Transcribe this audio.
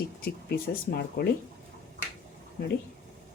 ಚಿಕ್ಕ ಚಿಕ್ಕ ಪೀಸಸ್ ಮಾಡ್ಕೊಳ್ಳಿ. ನೋಡಿ.